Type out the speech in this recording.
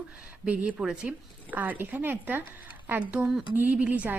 বেরিয়ে পড়েছি। আর এখানে একটা একদম নিরিবিলি জায়গা।